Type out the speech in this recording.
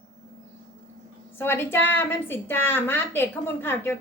สวัสดีจ้าแม่มสินจ้ามาอัปเดตข้อมูลข่าวเกี่ยว